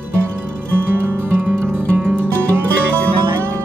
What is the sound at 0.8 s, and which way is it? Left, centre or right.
Music, right.